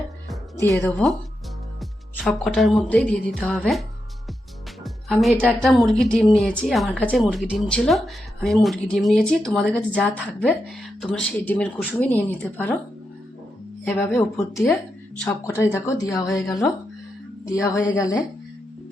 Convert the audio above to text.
দিয়ে দেবো। সব কটার মধ্যেই দিয়ে দিতে হবে। আমি এটা একটা মুরগির ডিম নিয়েছি, আমার কাছে মুরগি ডিম ছিল, আমি মুরগি ডিম নিয়েছি। তোমাদের কাছে যা থাকবে তোমরা সেই ডিমের কুসুমই নিয়ে নিতে পারো। এভাবে উপর দিয়ে সব কটাই দেখো দেওয়া হয়ে গেল। দেওয়া হয়ে গেলে।